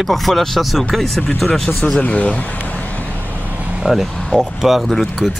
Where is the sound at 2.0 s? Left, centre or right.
Left.